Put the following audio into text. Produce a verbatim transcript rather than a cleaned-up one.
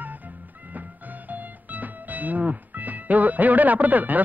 അയ്യോ, ഇവിടെ അപ്പുറത്ത്.